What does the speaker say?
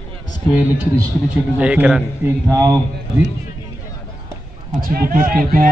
Square लेगच्या दिशेने चेंडू जातोय. एक रन. एक धाव. हा चेंडू कट करता.